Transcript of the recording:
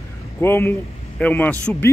Como é uma subida.